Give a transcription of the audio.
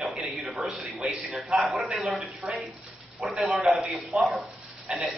in a university wasting their time? What if they learned a trade? What if they learned how to be a plumber? And that